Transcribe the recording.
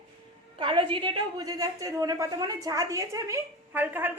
কালো জিরেটাও বোঝা যাচ্ছে, ধনে পাতা মানে যা দিয়েছে আমি হালকা হালকা।